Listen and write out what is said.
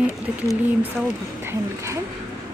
داك اللي مصاوب بالطحين الكحل.